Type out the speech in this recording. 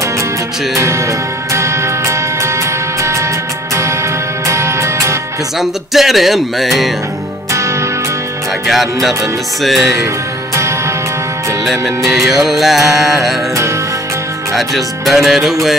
On the chair. 'Cause I'm the dead end man. I got nothing to say. To let me near your life, I just burn it away.